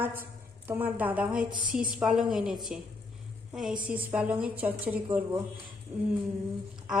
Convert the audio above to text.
আজ তোমার দাদাভাই শীষ পালং এনেছে। হ্যাঁ, এই শীষ পালংয়ের চচ্চড়ি করব।